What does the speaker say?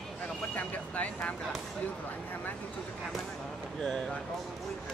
តែក៏ពិតចាំជាក់ស្ដែងតាមកលៈយើងស្រឡាញ់ខាងណាគឺជួយទៅខាងហ្នឹងហើយ កីឡាករមួយ។